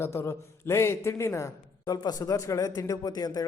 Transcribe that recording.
ಲೇ ತಿಂಡಿನ ಸ್ವಲ್ಪ ಸುಧಾರಿಸ್ಕೊಳ್ಳೆ ತಿಂಡಿ ಪೋತಿ ಅಂತ.